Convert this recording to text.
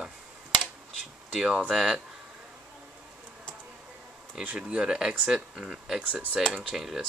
You should do all that. You should go to exit and exit saving changes.